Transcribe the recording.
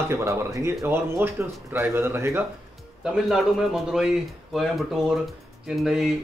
के बराबर रहेंगे, almost dry weather रहेगा। तमिलनाडु में मदुरई, कोयम्बटूर, चेन्नई,